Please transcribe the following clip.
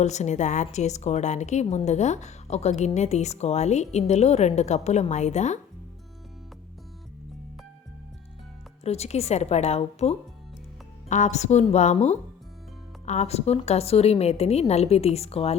రోల్స్ని తయారు చేసుకోవడానికి ముందుగా ఒక గిన్నె తీసుకోవాలి. ఇందులో 2 కప్పుల మైదా, రుచికి సరిపడా ఉప్పు, హాఫ్ స్పూన్ వాము, హాఫ్ స్పూన్ కసూరి మేతిని నలిపి తీసుకోవాలి.